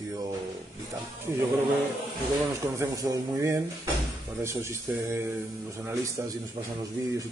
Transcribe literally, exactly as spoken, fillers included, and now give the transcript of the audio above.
Sido vital. Sí, yo creo que, yo creo que nos conocemos todos muy bien, para eso existen los analistas y nos pasan los vídeos.